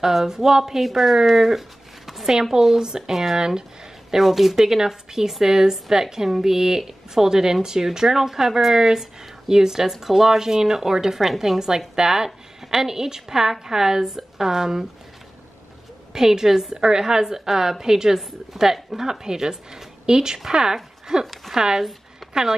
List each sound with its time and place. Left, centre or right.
0.0 s a woman's voice: centre
2.5 s a woman's voice: centre
3.1 s a woman's voice: centre
3.3 s a woman's voice: right
4.1 s a woman's voice: centre
11.1 s a woman's voice: centre
16.1 s a woman's voice: centre
16.7 s a woman's voice: right
22.2 s music: centre